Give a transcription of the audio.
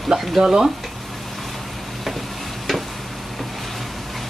Dhexgalo.